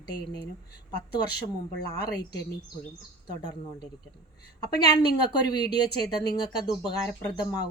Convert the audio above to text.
ചെയ്യുന്നതിനും 10 വർഷം മുമ്പുള്ള ആ റേറ്റ് തന്നെ ഇപ്പോഴും തുടർന്നുകൊണ്ടിരിക്കുന്നു. അപ്പോൾ ഞാൻ നിങ്ങൾക്കൊരു വീഡിയോ ചെയ്താൽ നിങ്ങൾക്കത് ഉപകാരപ്രദമാവും.